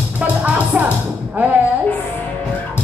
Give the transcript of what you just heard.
Pag-asa. Yes.